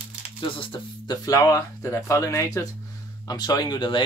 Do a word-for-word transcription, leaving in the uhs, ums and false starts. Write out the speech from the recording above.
This is the, the flower that I pollinated. I'm showing you the label.